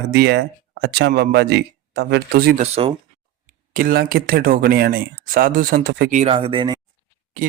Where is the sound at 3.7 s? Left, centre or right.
Right; by 6.8 s centre.